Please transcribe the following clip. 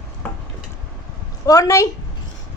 और नहीं।